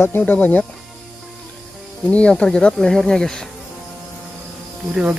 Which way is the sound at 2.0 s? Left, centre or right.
Centre.